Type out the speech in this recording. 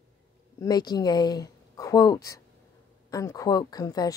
Making a quote unquote confession.